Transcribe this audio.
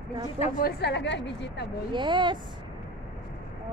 Vegetables talaga, vegetable. Yes.